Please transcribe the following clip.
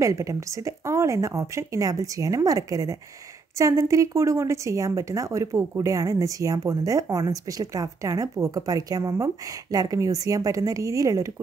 Bell button press ചെയ്ത് all എന്ന option enable ചെയ്യാനും മറക്കരുത്. ചന്ദനത്തിരി കൂട് കൊണ്ട് ചെയ്യാൻ പറ്റുന്ന ഒരു പൂക്കൂടയാണ് ഇന്ന് ചെയ്യാൻ പോകുന്നത്. ഓണം സ്പെഷ്യൽ ക്രാഫ്റ്റാണ്. പൂവൊക്കെ പറിക്കാൻ പോകുമ്പം എല്ലാവർക്കും യൂസ് ചെയ്യാൻ പറ്റുന്ന രീതിയിലുള്ളൊരു